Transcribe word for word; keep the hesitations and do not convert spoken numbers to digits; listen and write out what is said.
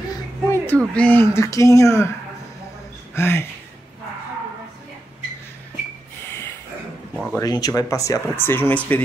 Muito bem, Duquinho. Ai. Bom, agora a gente vai passear para que seja uma experiência.